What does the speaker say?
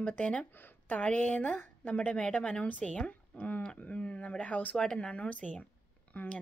കഴിയുമ്പോഴത്തേനും താഴേന്ന് നമ്മുടെ മേഡം അനൗൺസ് ചെയ്യും, നമ്മുടെ house warden announce ചെയ്യും.